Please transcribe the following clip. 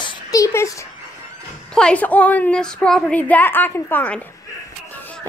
Steepest place on this property that I can find.